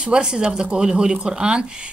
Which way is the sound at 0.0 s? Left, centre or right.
Centre.